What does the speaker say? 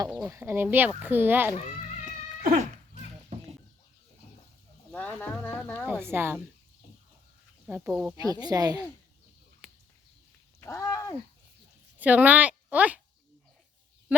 อันนี้เบี้ยบักเขืออัน หนาว หนาว หนาว หนาว ใส่สาม มาปลูกพริกใส่ ช่วงน้อย โอ้ย